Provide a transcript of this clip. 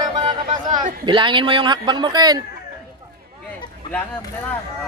Mga kabasa. Bilangin mo yung hakbang mo, Ken. Bilangan mo na lang.